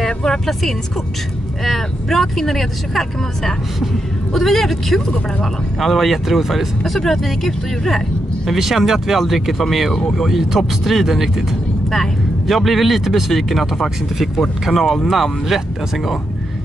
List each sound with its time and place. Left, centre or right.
0.0 s vehicle: centre
0.5 s speech: centre
6.8 s speech: centre
8.5 s speech: centre
9.9 s speech: centre
10.2 s speech: centre
12.4 s speech: centre